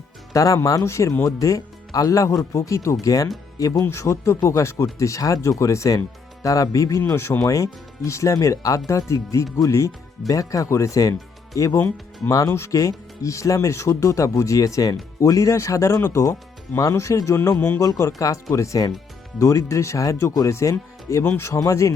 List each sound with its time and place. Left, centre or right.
0.3 s speech: left
7.0 s speech: left
7.4 s speech: left
11.8 s speech: left
12.5 s speech: left